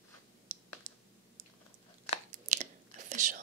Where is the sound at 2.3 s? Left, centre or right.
Right.